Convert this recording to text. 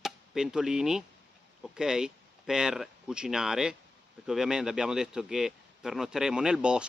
Pentolini, ok? Per cucinare, perché ovviamente abbiamo detto che pernotteremo nel bosco.